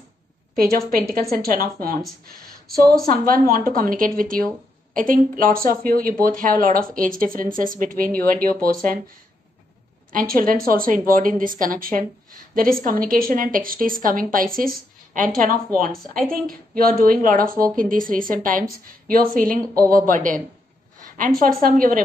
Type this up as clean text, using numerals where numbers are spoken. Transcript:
Page of Pentacles and Ten of Wands. So someone want to communicate with you. I think lots of you, you both have a lot of age differences between you and your person, and children's also involved in this connection. There is communication and text is coming, Pisces, and Ten of Wands. I think you are doing a lot of work in these recent times. You are feeling overburdened. And for some, your